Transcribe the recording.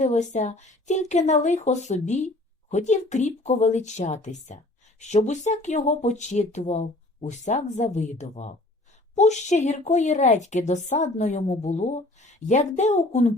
Тільки на лихо собі хотів кріпко величатися, щоб усяк його почитував, усяк завидував. Пуще гіркої редьки досадно йому було, як де у.